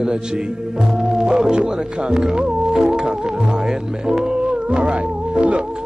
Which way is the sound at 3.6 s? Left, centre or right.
Centre.